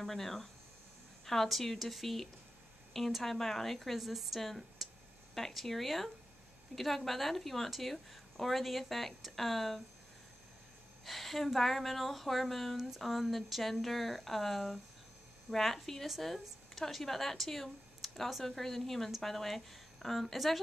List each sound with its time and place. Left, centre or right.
0.0 s a woman's voice: centre
11.1 s a woman's voice: centre